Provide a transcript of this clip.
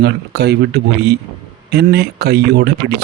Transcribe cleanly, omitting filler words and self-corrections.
കൈവിട്ടുപോയി. എന്നെ കയ്യോടെ പിടിച്ചു.